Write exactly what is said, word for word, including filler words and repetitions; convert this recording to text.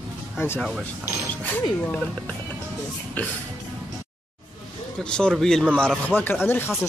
انت واش؟ ايوا. كتشربي الماء، ما عرف أخبارك، أنا اللي خاصني.